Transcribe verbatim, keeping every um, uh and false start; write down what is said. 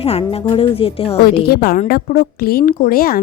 রান্নাঘরেও যেতে হবে। ওইদিকে বারান্দা পুরো ক্লিন করে।